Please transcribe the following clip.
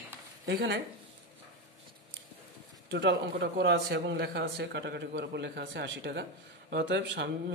এখানে টোটাল অঙ্কটা করা আছে এবং লেখা আছে, কাটাকাটি করার পর লেখা আছে 80 টাকা। অতএব।